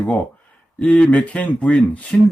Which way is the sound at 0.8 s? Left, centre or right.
Centre.